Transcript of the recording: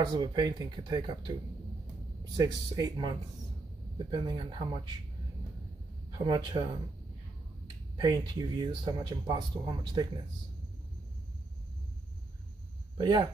Of a painting could take up to 6-8 months, depending on how much paint you've used, how much impasto, how much thickness. But yeah,